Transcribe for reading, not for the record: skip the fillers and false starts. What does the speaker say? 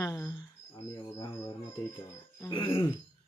अनि अब गाउँघरमा त्यही त हो।